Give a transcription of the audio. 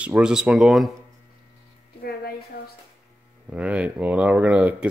Where's this one going? To Grandbuddy's house. All right. Well, now we're gonna get